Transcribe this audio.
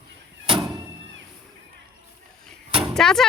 চাচা।